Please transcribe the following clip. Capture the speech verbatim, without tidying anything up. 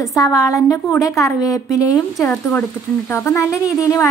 സവാളന്റെ കൂടെ കറിവേപ്പിലയും ചേർത്ത് കൊടുത്തിട്ടുണ്ട് കേട്ടോ. അപ്പോൾ നല്ല രീതിയിൽ.